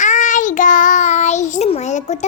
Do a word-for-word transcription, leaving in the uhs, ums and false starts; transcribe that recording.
Hi guys, മയിലക്കുട്ട.